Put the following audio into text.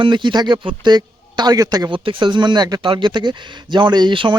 কী থাকে, প্রত্যেক টার্গেট থাকে, প্রত্যেক সেলসম্যানের একটা টার্গেট থাকে যে আমার এই সময়।